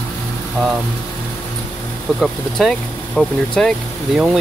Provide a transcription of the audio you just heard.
Hook up to the tank, open your tank. The only